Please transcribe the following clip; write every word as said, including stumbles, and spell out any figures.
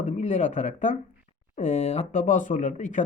Adım ileri ataraktan e, hatta bazı sorularda iki.